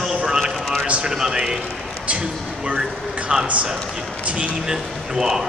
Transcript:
Veronica Mars sort of on a two-word concept, teen noir.